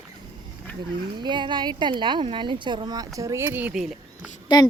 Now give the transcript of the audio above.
വലിയതായിട്ടല്ല, എന്നാലും ചെറിയ രീതിയിൽ.